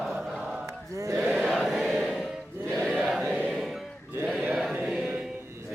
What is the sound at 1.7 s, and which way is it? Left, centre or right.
Choir, centre.